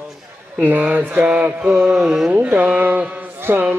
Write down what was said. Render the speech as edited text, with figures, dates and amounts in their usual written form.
Na ca khuddaṃ